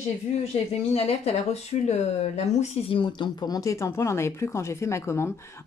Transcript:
J'ai vu, j'avais mis une alerte, elle a reçu la mousse Easy Mousse, donc pour monter les tampons, elle n'en avait plus quand j'ai fait ma commande.